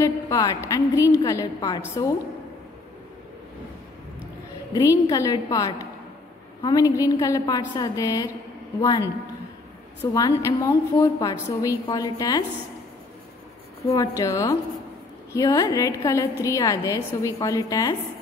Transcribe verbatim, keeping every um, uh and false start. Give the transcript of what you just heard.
Part and green colored part. So green colored part, how many green color parts are there? One. So one among four parts. So we call it as quarter. Here red color three are there, so we call it as.